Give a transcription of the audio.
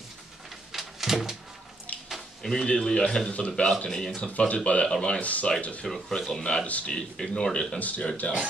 Immediately I headed for the balcony and, confronted by that ironic sight of hypocritical majesty, ignored it and stared down.